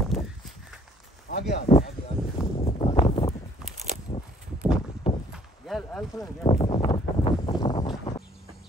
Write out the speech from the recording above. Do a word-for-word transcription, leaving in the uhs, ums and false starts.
आगे आ, आगे आगे। Gel Alperen gel.